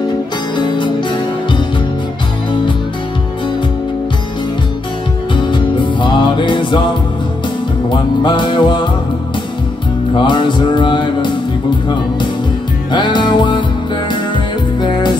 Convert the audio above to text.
The party's on, and one by one, cars arrive and people come. And I wonder if there's